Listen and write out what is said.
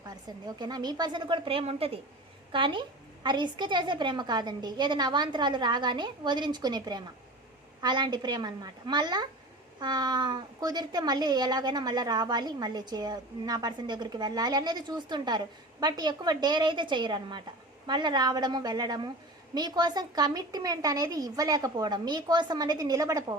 పర్సన్ది, ఓకేనా? మీ పర్సన్ కూడా ప్రేమ ఉంటుంది, కానీ ఆ రిస్క్ చేసే ప్రేమ కాదండి. ఏదైనా అవాంతరాలు రాగానే వదిలించుకునే ప్రేమ, అలాంటి ప్రేమ అనమాట. మళ్ళా కుదిరితే మళ్ళీ ఎలాగైనా మళ్ళీ రావాలి, మళ్ళీ నా పర్సన్ దగ్గరికి వెళ్ళాలి అనేది చూస్తుంటారు. బట్ ఎక్కువ డేర్ అయితే చేయరు అనమాట. మళ్ళీ రావడము వెళ్ళడము, మీకోసం కమిట్మెంట్ అనేది ఇవ్వలేకపోవడం, మీకోసం అనేది నిలబడిపోవడం.